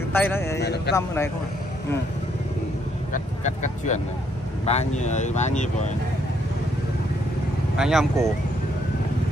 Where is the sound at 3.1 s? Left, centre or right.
Centre.